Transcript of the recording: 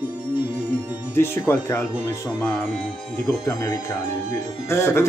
Dici qualche album, insomma, di gruppi americani. Sapete.